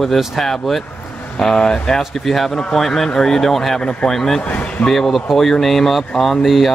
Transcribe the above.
With this tablet, ask if you have an appointment or you don't have an appointment. Be able to pull your name up on the